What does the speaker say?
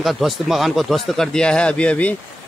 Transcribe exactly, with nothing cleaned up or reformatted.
का ध्वस्त मकान को ध्वस्त कर दिया है अभी अभी।